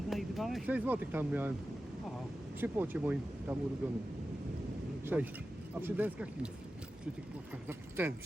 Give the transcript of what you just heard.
Znajdowałeś? 6 zł tam miałem. O. Przy płocie moim tam ulubionym. 6. A przy deskach nic. Przy tych płotkach. Ten.